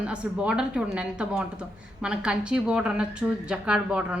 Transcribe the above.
అసలు బార్డర్ చూడండి ఎంత బాగుంటుందో. మనం కంచి బార్డర్ అనొచ్చు, జకాడ్ బార్డర్.